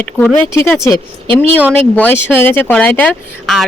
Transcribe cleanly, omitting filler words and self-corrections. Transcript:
করবে, ঠিক আছে। এমনি অনেক বয়স হয়ে গেছে কড়াইটার। আর